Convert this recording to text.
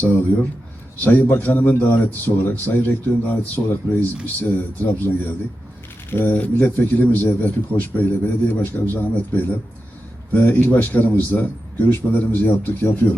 Sağlıyor. Sayın Bakanımın davetlisi olarak, Sayın Rektörün davetlisi olarak buraya biz Trabzon'a geldik. Milletvekilimize Vehbi Koç Bey'le, Belediye Başkanımız Ahmet Bey'le ve il başkanımızla görüşmelerimizi yaptık, yapıyoruz.